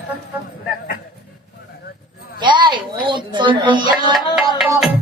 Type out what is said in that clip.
ஏய், ஊ சொல்றியா?